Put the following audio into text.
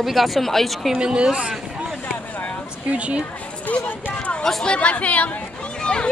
We got some ice cream in this. It's Gucci. What's lit, my fam?